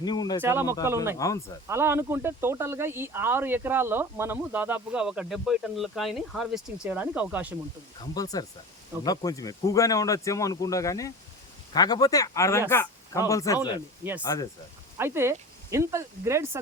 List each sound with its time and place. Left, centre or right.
0.0 s speech: centre
0.4 s speech: centre
1.2 s speech: centre
1.6 s speech: centre
8.1 s speech: centre
14.9 s speech: centre